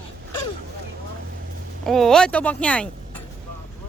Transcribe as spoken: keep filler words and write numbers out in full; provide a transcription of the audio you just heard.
โอ้ยตัวบักใหญ่.